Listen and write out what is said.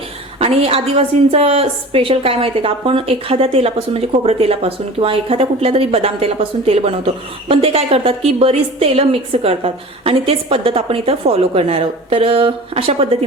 आणि आदिवासींचं स्पेशल काय माहिती आहे का, आपण एखाद्या तेलापासून म्हणजे खोबरं तेलापासून किंवा एखाद्या कुठल्या तरी बदाम तेलापासून तेल बनवतो, पण ते काय करतात की बरीच तेलं मिक्स करतात आणि तेच पद्धत आपण इथं फॉलो करणार आहोत. तर अशा पद्धतीने.